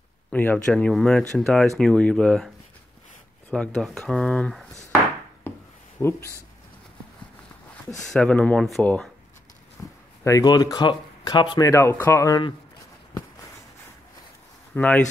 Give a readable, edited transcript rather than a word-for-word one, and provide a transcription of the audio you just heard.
We have genuine merchandise, neweraflag.com. Oops. 7 and 1 4. There you go, the cap's made out of cotton. Nice